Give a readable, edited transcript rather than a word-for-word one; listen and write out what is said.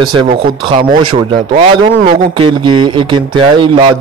से वो खुद खामोश हो जाएं। तो आज उन लोगों के लिए एक इंतहाई।